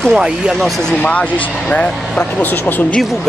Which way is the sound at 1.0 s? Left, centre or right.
Left.